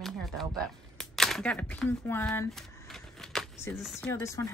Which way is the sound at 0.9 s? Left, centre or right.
Centre.